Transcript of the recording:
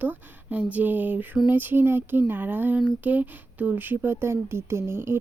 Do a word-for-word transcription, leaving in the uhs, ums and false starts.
যে শুনেছি নাকি নারায়ণকে তুলসী পাতা দিতে নেই।